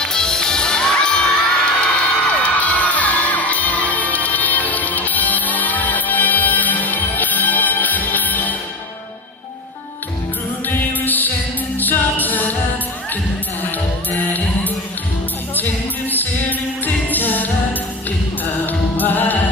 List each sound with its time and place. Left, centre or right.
0.0 s children shouting: centre
1.8 s music: left
10.7 s music: left
14.1 s music: left
18.7 s music: left